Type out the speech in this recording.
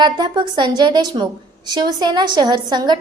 प्राध्यापक संजय देशमुख, शिवसेना शहर संघटक.